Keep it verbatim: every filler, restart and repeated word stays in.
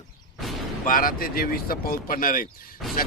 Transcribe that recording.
बारा ते जे वीसचा पाऊस पडणार आहे.